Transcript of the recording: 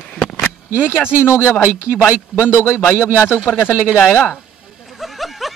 ये क्या सीन हो गया भाई की बाइक बंद हो गई भाई, अब यहाँ से ऊपर कैसे लेके जाएगा?